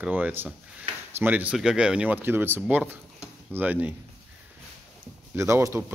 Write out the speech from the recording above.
Открывается. Смотрите, суть какая, у него откидывается борт задний. Для того, чтобы